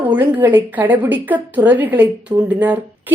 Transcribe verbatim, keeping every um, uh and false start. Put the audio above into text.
ஒழுங்குகளை கடைபிடிக்க துறவிகளை தூண்டினார்.